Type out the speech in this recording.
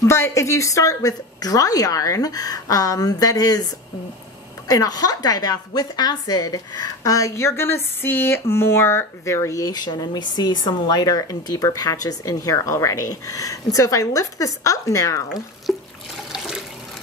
But if you start with dry yarn that is in a hot dye bath with acid, you're gonna see more variation, and we see some lighter and deeper patches in here already. And so if I lift this up now,